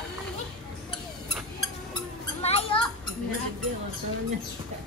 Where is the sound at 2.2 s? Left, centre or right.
Centre.